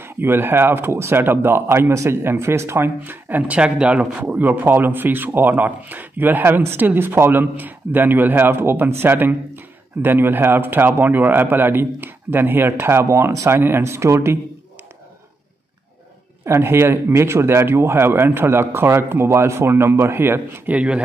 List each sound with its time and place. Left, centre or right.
0.0 s a man's voice: right
3.0 s a man's voice: right
13.5 s speech: right
16.4 s speech: right
20.6 s speech: right